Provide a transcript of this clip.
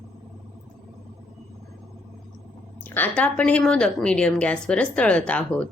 आता आपण हे मोदक मीडियम गॅसवरच तळत आहोत.